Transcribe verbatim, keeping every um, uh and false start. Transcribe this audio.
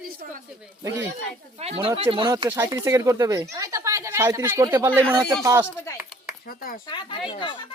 দেখি, মনে হচ্ছে মনে হচ্ছে সাঁত্রিশ সেকেন্ড করতে হবে। সাঁত্রিশ করতে পারলেই মনে হচ্ছে ফার্স্ট। সাতাশ।